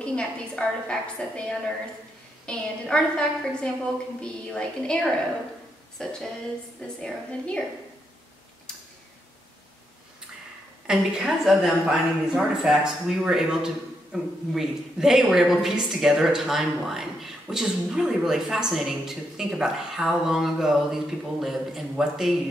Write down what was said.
Looking at these artifacts that they unearth. And an artifact, for example, can be like an arrow, such as this arrowhead here. And because of them finding these artifacts, they were able to piece together a timeline, which is really, really fascinating to think about how long ago these people lived and what they